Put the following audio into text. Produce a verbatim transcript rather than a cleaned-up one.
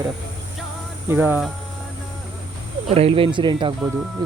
ಈಗ railway incident ಆಗ್ಬೋದು.